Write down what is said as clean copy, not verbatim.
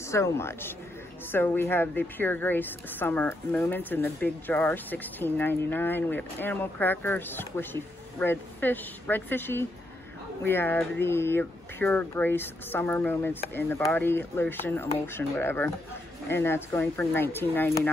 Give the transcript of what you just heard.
So much. So we have the Pure Grace Summer Moments in the big jar, $16.99. We have Animal Cracker, Squishy Red Fish, Red Fishy. We have the Pure Grace Summer Moments in the body lotion, emulsion, whatever. And that's going for $19.99.